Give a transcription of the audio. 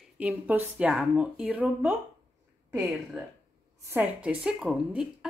Impostiamo il robot per 7 secondi.